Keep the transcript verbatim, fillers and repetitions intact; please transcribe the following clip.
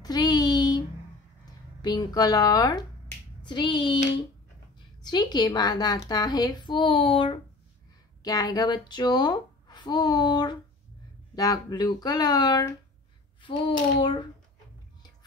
Three. Pink colour three. Three के बाद आता है फोर। क्या आएगा बच्चों? Four. Dark blue colour four.